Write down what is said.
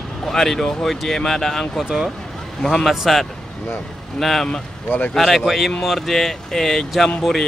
Ko ari ɗo hoyti e maɗa an koto Mouhammad Saad. Naam. Naam. Haray ko immorde e Jamburi.